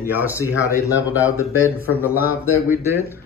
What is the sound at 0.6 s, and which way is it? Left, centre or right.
Speech, centre.